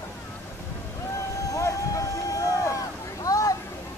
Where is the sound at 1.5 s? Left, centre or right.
Left.